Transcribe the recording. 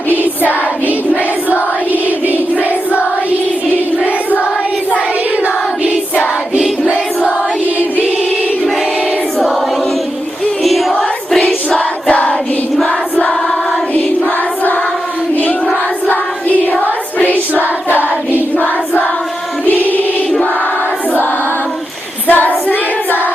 Бійся відьми злої, відьми злої, відьми злої, царівно, бійся відьми злої, відьми злої. І ось прийшла та відьма зла, відьма зла, відьма зла, і ось прийшла та відьма зла, відьма зла. Засни.